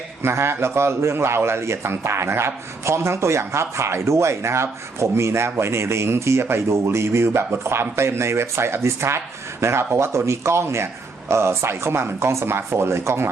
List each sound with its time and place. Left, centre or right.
0.2 s speech: right